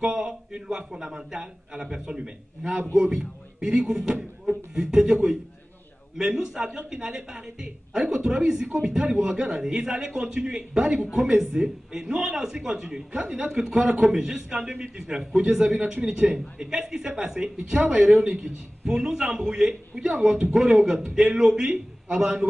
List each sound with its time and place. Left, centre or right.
0.0 s a man's voice: centre
6.4 s a woman's voice: centre
13.5 s a woman's voice: centre
13.7 s a man's voice: right
17.6 s a man's voice: right
18.9 s a woman's voice: centre